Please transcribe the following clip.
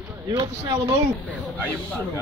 Je wilt te snel omhoog.